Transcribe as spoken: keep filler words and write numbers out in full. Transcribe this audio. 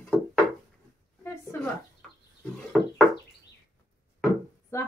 Hepsi var.